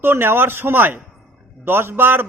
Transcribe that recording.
নেওয়ার সময় 10 বার।